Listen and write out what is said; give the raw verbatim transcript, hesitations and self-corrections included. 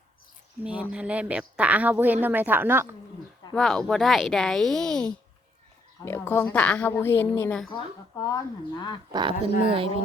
แม่นหั้นแหละแบบตาเฮาบ่เห็นเนาะแม่เฒ่าเนาะ เว้าบ่ได้ได แบบของตาเฮาบ่เห็นนี่นะ ก้อนก็ก้อนหั่นนะ ป้าเพิ่นเมื่อยพี่